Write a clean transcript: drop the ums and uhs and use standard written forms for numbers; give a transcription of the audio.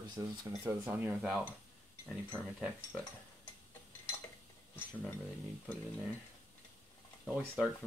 I'm just going to throw this on here without any Permatex, but just remember that you need to put it in there. Always start from